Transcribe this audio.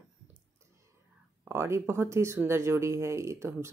और ये बहुत ही सुंदर जोड़ी है, ये तो हम।